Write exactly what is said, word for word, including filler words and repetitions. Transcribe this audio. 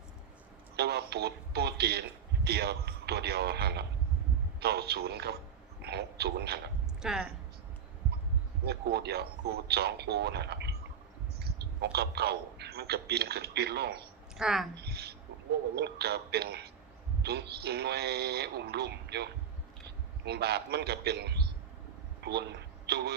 แต่ว่าปูปูตีเดียวตัวเดียวหั่นล่ะเก้าศูนย์กับหกศูนย์หั่นล่ะ ค่ะ มีคู่เดียวคู่สองคู่นั่นล่ะหกกับเก้ามันก็ปีนขึ้นปีนลง ค่ะ มันก็เป็นศูนย์หน่วยอุ้มลุ่มอยู่ บาทมันก็เป็นปูนจู